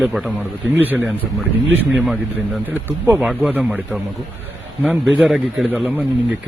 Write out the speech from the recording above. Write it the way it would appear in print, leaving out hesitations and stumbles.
ಪಾಠ ಮಾಡಬೇಕು, ಇಂಗ್ಲೀಷಲ್ಲಿ ಆನ್ಸರ್ ಮಾಡಿದ್ದು, ಇಂಗ್ಲೀಷ್ ಮೀಡಿಯಂ ಆಗಿದ್ರಿಂದ ಅಂತೇಳಿ ತುಂಬಾ ವಾಗ್ವಾದ ಮಾಡಿತು ಆ ಮಗು. ನಾನು ಬೇಜಾರಾಗಿ ಕೇಳಿದೆ, ಅಲ್ಲಮ್ಮ, ನೀನು ಹಿಂಗೆ.